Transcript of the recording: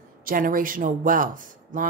Generational wealth,